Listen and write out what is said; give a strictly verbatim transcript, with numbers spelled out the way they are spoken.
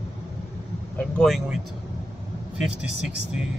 I'm going with fifty, sixty.